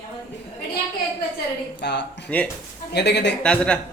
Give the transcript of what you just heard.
എടി, ഞാൻ കേക്ക് വെച്ചേരടി. ആ. ഇങ്ങോട്ട് ഇങ്ങോട്ട്. താത്തട്ടാ.